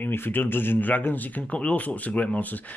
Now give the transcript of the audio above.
If you've done Dungeons and Dragons, you can come up with all sorts of great monsters.